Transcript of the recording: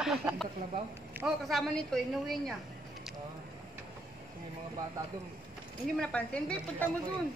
Sa Klabaw? Oh, kasama nito, inuwi niya. Ah. May mga bata doon. Hindi mo napansin? Babe, punta mo dun.